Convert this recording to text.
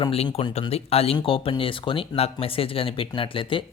Link ఉంటుంది. ఆ link open చేసుకొని నాకు మెసేజ్ కానీ పెట్టినట్లయితే.